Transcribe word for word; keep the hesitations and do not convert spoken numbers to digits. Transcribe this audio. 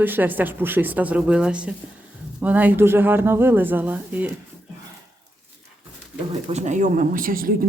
Шерсть аж пушиста зробилася. Вона їх дуже гарно вилизала і. Давай познайомимося з людьми.